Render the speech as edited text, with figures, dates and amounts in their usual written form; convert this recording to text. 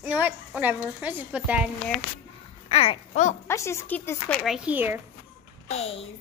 You know what? Whatever. Let's just put that in there. Alright, well, let's just keep this plate right here.